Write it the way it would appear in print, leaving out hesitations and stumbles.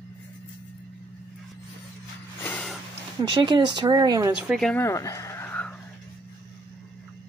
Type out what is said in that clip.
I'm shaking his terrarium and it's freaking him out.